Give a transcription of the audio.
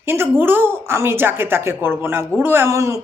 কিন্তু গুরু আমি যাকে তাকে করব না। গুরু এমন।